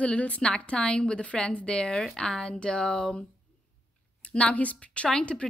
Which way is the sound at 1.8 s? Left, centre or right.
Left.